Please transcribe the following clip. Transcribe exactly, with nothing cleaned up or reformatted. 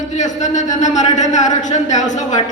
मंत्री असताना त्यांना मराठ्यांना आरक्षण द्यावंसं वाटलं.